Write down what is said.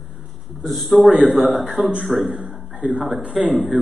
There's a story of a country who had a king who